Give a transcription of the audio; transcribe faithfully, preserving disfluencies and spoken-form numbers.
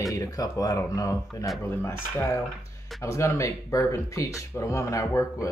Eat a couple, I don't know. They're not really my style. I was gonna make bourbon peach, but a woman I work with